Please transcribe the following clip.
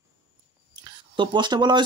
তো প্রশ্নে বলা হয়েছে।